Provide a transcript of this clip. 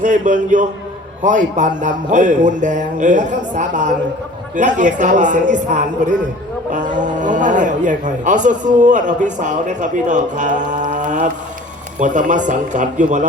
เคยเบิ่งอยู่ ห้อยปานดำ ห้อยปูนแดง เหนือคำสาบาน นางเอกเก่าเสียงอีสานบ่ได้นี่ เอามาแล้วใหญ่ค่อย เอาสวดๆ เอาพี่สาวนะครับพี่น้องครับ หัวตะมาสังกัดอยู่หมอลำ